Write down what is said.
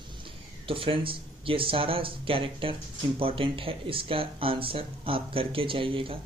तो फ्रेंड्स, ये सारा कैरेक्टर इम्पॉर्टेंट है, इसका आंसर आप करके जाइएगा।